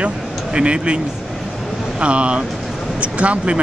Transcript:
Enabling to complement.